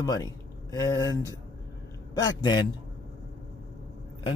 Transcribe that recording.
Money. And back then,